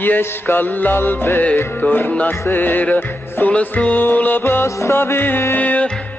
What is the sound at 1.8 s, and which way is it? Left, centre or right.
Music, left.